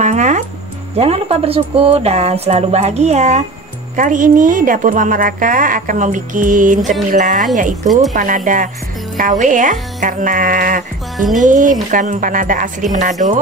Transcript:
Semangat, jangan lupa bersyukur dan selalu bahagia. Kali ini Dapur Mama Raka akan membuat cemilan, yaitu panada KW ya, karena ini bukan panada asli Manado.